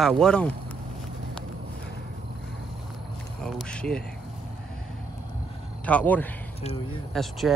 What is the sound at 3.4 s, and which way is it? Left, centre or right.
Speech, centre.